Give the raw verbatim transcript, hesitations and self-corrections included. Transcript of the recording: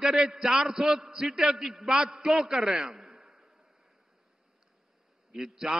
करें, चार सौ सीटें की बात क्यों कर रहे हैं हम? ये चार।